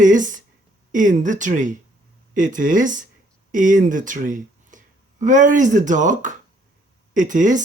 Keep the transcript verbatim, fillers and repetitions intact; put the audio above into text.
Is in the tree. It is in the tree. Where is the dog? It is.